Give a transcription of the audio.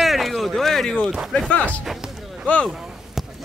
Very good, very good. Play fast. Go.